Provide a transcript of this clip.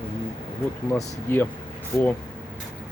От у нас є по.